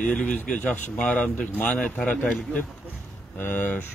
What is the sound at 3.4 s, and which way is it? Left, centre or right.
Speech, left.